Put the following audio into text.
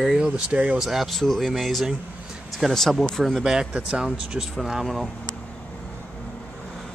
The stereo is absolutely amazing. It's got a subwoofer in the back that sounds just phenomenal.